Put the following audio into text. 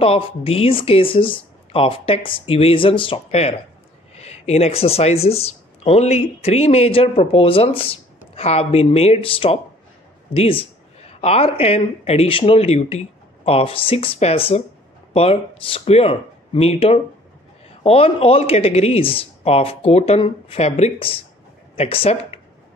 Of these cases of tax evasion. Stop para. In exercises, only three major proposals have been made. Stop. These are an additional duty of 6 paisa per square meter on all categories of cotton fabrics except